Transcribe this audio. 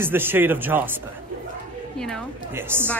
Is the shade of Jasper. You know? Yes.